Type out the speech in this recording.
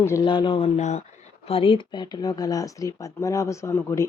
జిల్లాలో ఉన్న ఫరీద్పేటలో గల శ్రీ పద్మనాభ స్వామి గుడి.